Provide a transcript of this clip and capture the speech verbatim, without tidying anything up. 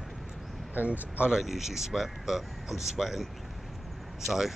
And I don't usually sweat, but I'm sweating. So.